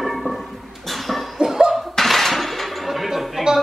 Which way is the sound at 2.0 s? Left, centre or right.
Centre.